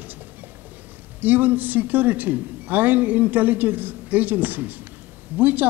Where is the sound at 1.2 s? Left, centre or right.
Right.